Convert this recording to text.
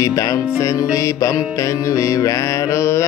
We bounce and we bump and we rattle.